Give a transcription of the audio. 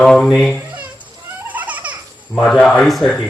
भाऊंनी माझ्या आईसाठी.